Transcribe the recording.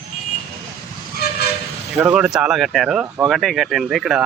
ఇక్కడ కూడా చాలా కట్టారు, ఒకటే కట్టింది. ఇక్కడ.